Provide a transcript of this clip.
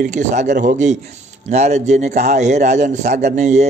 की सागर होगी। नारद जी ने कहा, हे राजन, सागर ने ये।